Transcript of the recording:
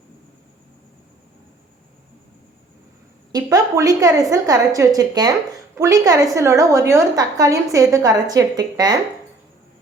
இப்போ புளிக்கரைசல் கரைச்சி வச்சுருக்கேன். புளிக்கரைசலோட ஒரே ஒரு தக்காளியும் சேர்த்து கரைச்சி எடுத்துக்கிட்டேன்.